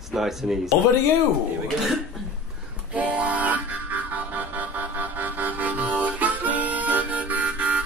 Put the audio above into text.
It's nice and easy. Over to you. Here we go.